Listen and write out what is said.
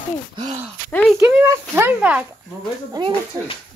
Let me give me my phone back. Well, where's the torches?